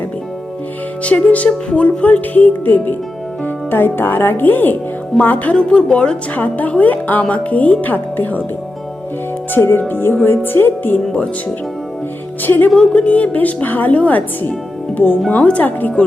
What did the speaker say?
যাবে। সেদিন সে ফুল ফল ঠিক দেবে। তাই তার আগে মাথার উপর বড় ছাতা হয়ে আমাকেই থাকতে হবে। ছেলের বিয়ে হয়েছে 3 বছর। ছেলে বউকে নিয়ে বেশ ভালো আছি। বৌমাও চাকরি।